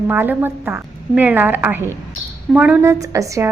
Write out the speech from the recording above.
मालमत्ता मिळणार आहे. म्हणूनच अशा.